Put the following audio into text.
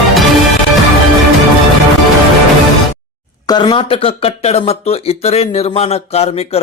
ಕರ್ನಾಟಕ ಕಟ್ಟಡ ಮತ್ತು ಇತರೆ ನಿರ್ಮಾಣ ಕಾರ್ಮಿಕರ.